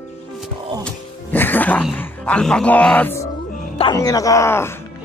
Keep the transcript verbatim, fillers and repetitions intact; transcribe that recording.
Alpagos! Tangina ka!